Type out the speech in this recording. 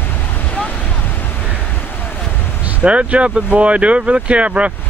Start jumping, boy. Do it for the camera.